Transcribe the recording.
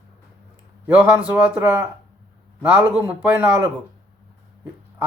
యోహాను సువార్త 4:34.